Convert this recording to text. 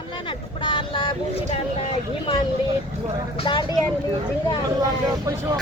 आणला ना, तुकडा आणला, बोंबील आणला, घीम आणली, दांडी आणली, झिंगा आणला.